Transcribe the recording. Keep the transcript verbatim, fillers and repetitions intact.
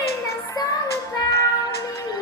That song about me.